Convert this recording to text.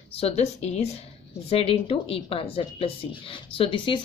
So this is z into e power z plus c. So this is